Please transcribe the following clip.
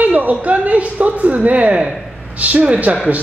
のお金一つね、執着し